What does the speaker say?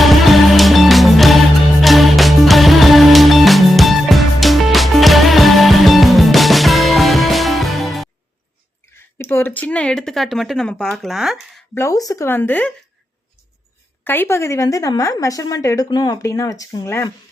இப்போ ஒரு சின்ன எடுத்துக்காட்டு மட்டும் நம்ம பார்க்கலாம். ப்ளவுஸுக்கு வந்து கைப்பகுதி வந்து நம்ம மெஷர்மெண்ட் எடுக்கணும் அப்படின்னா வச்சுக்கோங்களேன்.